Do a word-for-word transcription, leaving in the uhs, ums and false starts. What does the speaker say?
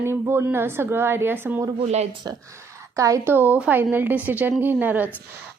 आणि बोलणं सगळं आर्यासमोर बोलायचं. काय तो फायनल डिसिजन घेणारच.